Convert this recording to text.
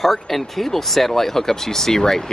Park and cable satellite hookups you see right